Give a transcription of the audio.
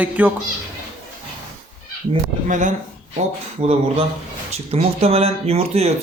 Yok. Muhtemelen hop, bu da buradan çıktı. Muhtemelen yumurta.